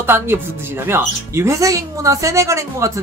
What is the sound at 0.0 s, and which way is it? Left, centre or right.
Speech, right.